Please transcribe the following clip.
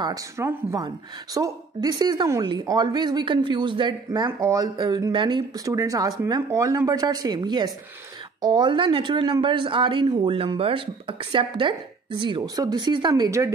Starts from 1. So this is the only, always we confuse that, ma'am, all many students ask me, ma'am, all numbers are same. Yes, all the natural numbers are in whole numbers except that 0. So this is the major.